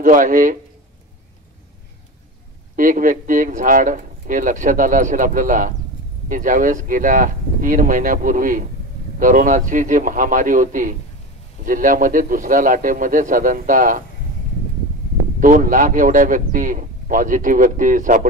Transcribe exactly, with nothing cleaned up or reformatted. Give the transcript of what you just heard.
जो आहे एक व्यक्ती एक झाड, हे लक्षात आलं असेल आपल्याला की ज्यावेळेस गेल्या तीन महिन्यापूर्वी करोनाची जी महामारी होती, जिल्ह्यामध्ये दुसऱ्या लाटेमध्ये साधारणतः दोन लाख एवढ्या व्यक्ती पॉझिटिव्ह व्यक्ती सापडल्या.